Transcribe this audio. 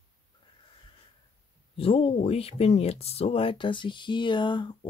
So, ich bin jetzt so weit, dass ich hier